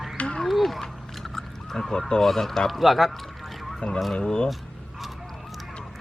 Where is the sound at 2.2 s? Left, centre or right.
Centre.